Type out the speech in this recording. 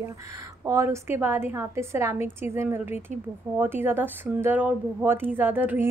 और उसके बाद यहाँ पे सेरामिक चीज़ें मिल रही थी, बहुत ही ज़्यादा सुंदर और बहुत ही ज़्यादा।